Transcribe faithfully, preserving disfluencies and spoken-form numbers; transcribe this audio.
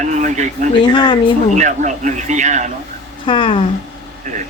มันมันจะมัน มีห้ามีหก แล้วเนาะหนึ่งสี่ห้าเนาะ ค่ะ เออ